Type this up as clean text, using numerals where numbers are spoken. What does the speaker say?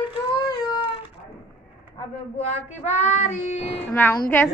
To you. अब बुआ की बारी। मैं आऊँगी कैसे?